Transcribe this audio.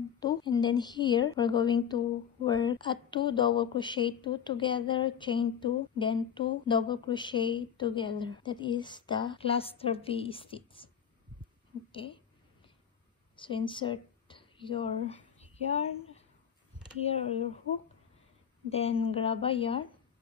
2, and then here we're going to work at 2 double crochet, 2 together, chain 2, then 2 double crochet together. That is the cluster V stitch. Okay, so insert your yarn here or your hook, then grab a yarn.